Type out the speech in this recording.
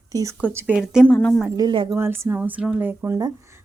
తీసుకొచ్చి పెడితే మనం మళ్ళీ లెగవాల్సిన అవసరం లేకుండా.